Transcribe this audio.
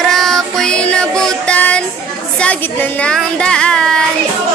Ako'y nabutan sa gitna ng daan.